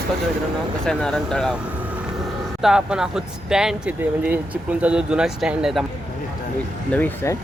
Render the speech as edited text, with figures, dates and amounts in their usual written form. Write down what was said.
मित्रांनो, कसं आहे नारायण तळाव. आता आपण आहोत स्टँडचे ते, म्हणजे चिपळूणचा जो जुना स्टँड आहे, नवीन स्टँड.